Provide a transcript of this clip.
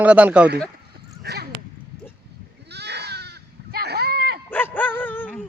चांगला दणकाव दे.